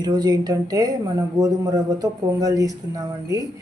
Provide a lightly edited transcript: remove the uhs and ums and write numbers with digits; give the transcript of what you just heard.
ఈరోజు ఏంటంటే మన గోధుమ రవ్వతో పొంగల్ చేస్తున్నామండి.